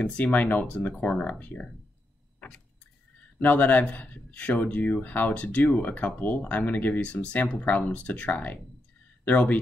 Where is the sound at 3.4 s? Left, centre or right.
Left.